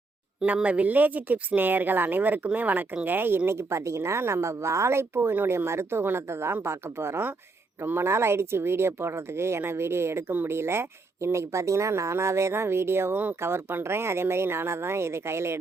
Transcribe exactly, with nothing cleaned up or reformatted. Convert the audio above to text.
நம்ம village tips நேயர்கள் அனைவருக்குமே வணக்கங்க. இன்றைக்கி பார்த்தீங்கன்னா நம்ம வாழைப்பூவினுடைய மருத்துவ குணத்தை தான் பார்க்க போகிறோம். ரொம்ப நாள் ஆயிடுச்சு வீடியோ போடுறதுக்கு, ஏன்னா வீடியோ எடுக்க முடியல. இன்றைக்கி பார்த்தீங்கன்னா நானாகவே தான் வீடியோவும் கவர் பண்ணுறேன். அதே மாதிரி நானாக தான் இது கையில்.